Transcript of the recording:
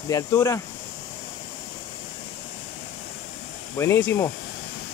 De altura. Buenísimo.